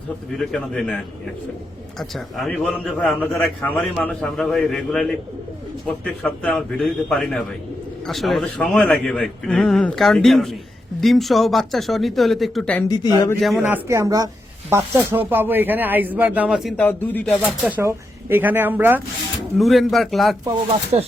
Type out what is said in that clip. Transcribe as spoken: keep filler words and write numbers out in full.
সপ্তাহে ভিডিও কেন দেয় না আমি অ্যাকচুয়ালি। আচ্ছা। আমি বললাম যে ভাই, আমরা যারা খামারি মানুষ, আমরা ভাই রেগুলারলি প্রত্যেক সপ্তাহে আমার ভিডিও দিতে পারি না ভাই। আসলে আমাদের সময় লাগে ভাই ভিডিও দিতে। হুম, কারণ ডিম এই কারণেই। ডিম সহ বাচ্চা সহ নিতে হলে তো একটু টাইম দিতেই হবে। যেমন দিতেই হবে। আজকে আমরা বাচ্চা সহ পাবো এখানে আইসবার দামাসিন, তাও দুই দুইটা বাচ্চা সহ। এখানে আমরা নুরেনবার ক্লার্ক পাবো বাচ্চা।